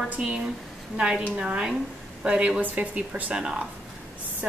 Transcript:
$14.99, but it was 50% off. So.